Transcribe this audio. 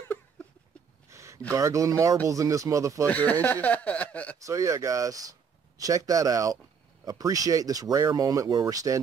Gargling marbles in this motherfucker, ain't you? So yeah, guys, check that out. Appreciate this rare moment where we're standing.